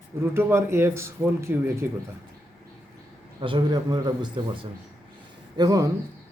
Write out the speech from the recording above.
Root over x whole cube একই কথা। আশা করি আপনারা এটা বুঝতে পারছেন। এখন।